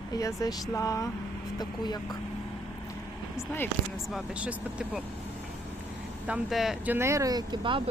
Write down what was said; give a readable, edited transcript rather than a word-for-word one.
Я зайшла в таку, як не знаю, як її назвати, щось по типу там, де дюнери, кебаби.